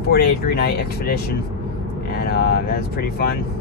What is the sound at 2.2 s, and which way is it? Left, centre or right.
Speech, left.